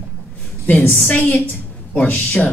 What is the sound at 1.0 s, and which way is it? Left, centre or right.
A woman's voice, left.